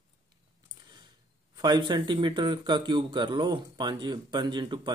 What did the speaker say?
5 centimetre का cube कर लो, 5 5 into.